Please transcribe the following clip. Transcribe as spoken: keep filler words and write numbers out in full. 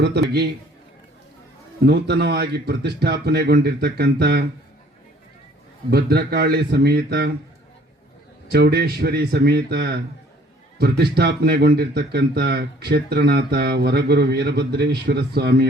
ಹೊರತಾಗಿ ನೂತನವಾಗಿ ಪ್ರತಿಷ್ಠಾಪನೆಗೊಂಡಿರ್ತಕ್ಕಂಥ ಭದ್ರಕಾಳಿ ಸಮೇತ ಚೌಡೇಶ್ವರಿ ಸಮೇತ ಪ್ರತಿಷ್ಠಾಪನೆಗೊಂಡಿರ್ತಕ್ಕಂಥ ಕ್ಷೇತ್ರನಾಥ ವರಗುರು ವೀರಭದ್ರೇಶ್ವರ ಸ್ವಾಮಿ.